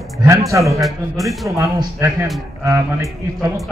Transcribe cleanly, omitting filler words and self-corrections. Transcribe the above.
Van চালক, একজন দরিদ্র মানুষ, দেখেন মানে কি চমৎকার।